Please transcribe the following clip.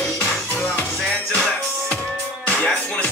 Los Angeles. Yeah, I just wanna.